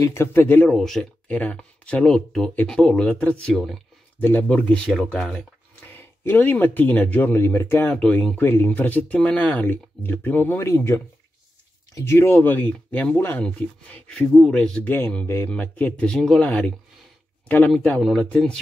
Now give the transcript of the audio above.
Il Caffè delle Rose era salotto e polo d'attrazione della borghesia locale. Il lunedì mattina, giorno di mercato, e in quelli infrasettimanali del primo pomeriggio, girovaghi e ambulanti, figure sghembe e macchiette singolari calamitavano